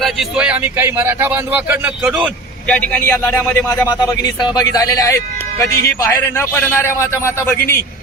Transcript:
सोय आम्ही काही मराठा बांधवाकडनं करून त्या ठिकाणी या लढ्यामध्ये माझ्या माता भगिनी सहभागी झालेल्या आहेत. कधीही बाहेर न पडणाऱ्या माझ्या माता भगिनी.